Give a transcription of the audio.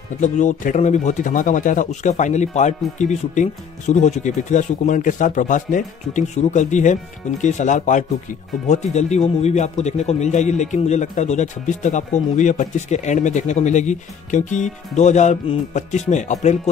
मतलब जो थिएटर में भी बहुत ही धमाका मचाया था, उसका फाइनली पार्ट 2 की भी शूटिंग शुरू हो चुकी है। पृथ्वीराज सुकुमारन के साथ प्रभास ने शूटिंग शुरू कर दी है उनकी सलार पार्ट 2 की। और बहुत ही जल्दी वो मूवी भी आपको देखने को मिल जाएगी, लेकिन मुझे लगता है 2026 तक आपको मूवी या 25 के एंड में देखने को मिलेगी, क्योंकि 2025 में अप्रैल को।